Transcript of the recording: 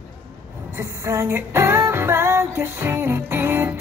세상에 음악의 신이.